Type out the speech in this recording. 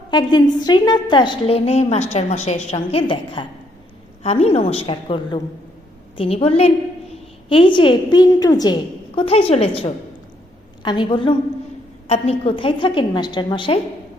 একদিন শ্রীনাথ দাস লেনে মাস্টারমশাইয়ের সঙ্গে দেখা। আমি নমস্কার করলুম। তিনি বললেন, এই যে পিন্টু যে, কোথায় চলেছ? আমি বললুম, আপনি কোথায় থাকেন মাস্টারমশাই?